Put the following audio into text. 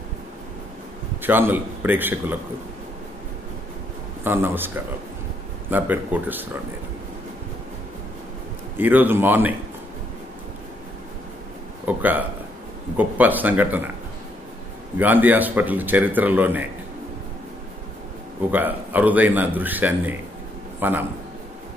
Channel ప్రేక్షకులకు నా నమస్కారాలు. నా పేరు కోటేశ్వరరావు. నేను ఈరోజు మార్నింగ్ ఒక గొప్ప సంఘటన, గాంధీ హాస్పిటల్ చరిత్రలోనే ఒక అరుదైన దృశ్యాన్ని మనం